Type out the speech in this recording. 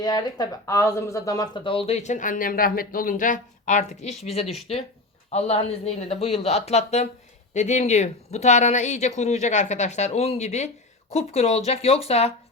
Yerdik tabi, ağzımıza damak tadı olduğu için annem rahmetli olunca artık iş bize düştü. Allah'ın izniyle de bu yılda atlattım. Dediğim gibi bu tarhana iyice kuruyacak arkadaşlar. Un gibi kupkuru olacak. Yoksa